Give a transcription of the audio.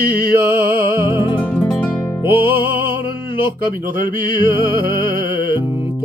Por los caminos del viento.